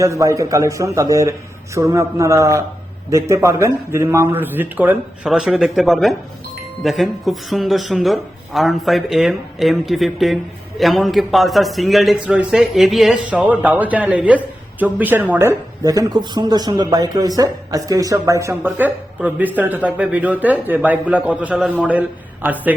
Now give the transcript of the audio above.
বাইকের কালেকশন তাদের শোরুমে আপনারা দেখতে পারবেন। যদি মামলার ভিজিট করেন, সরাসরি দেখতে পারবেন। দেখেন, খুব সুন্দর সুন্দর R15M, MT-15, এমনকি Pulsar single disc রয়েছে, এবিএস সহ, double channel ABS, 24-এর model. দেখেন, খুব সুন্দর সুন্দর বাইক রয়েছে। আজকে এইসব বাইক সম্পর্কে পুরো বিস্তারিত থাকবে ভিডিওতে, যে বাইকগুলো কত সালের মডেল আর।